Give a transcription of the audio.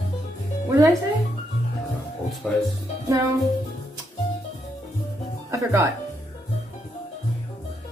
What did I say? Old Spice? No. I forgot.